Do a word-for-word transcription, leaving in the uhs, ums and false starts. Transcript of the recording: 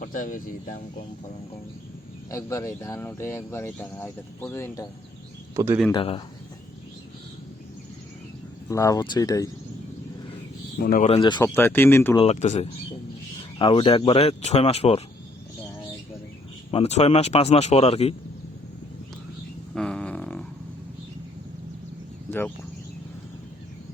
খরচা বেশি, দাম কম, ফলন কম। একবারে ধান ওঠে, একবারেই টাকা, আর এটা তো প্রতিদিন টাকা। প্রতিদিন টাকা, লাভ হচ্ছে এটাই। মনে করেন যে সপ্তাহে তিন দিন তোলা লাগতেছে, আর ওইটা একবারে ছয় মাস পর। এটা হ্যাঁ, একবারে। মানে ছয় মাস পাঁচ মাস পর আর কি। আহ, যাক।